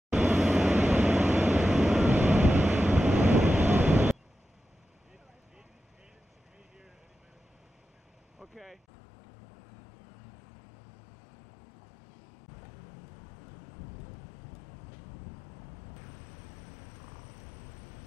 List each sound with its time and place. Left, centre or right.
0.1 s vehicle: centre
1.5 s vehicle: centre
2.0 s vehicle: right
8.4 s a sound: centre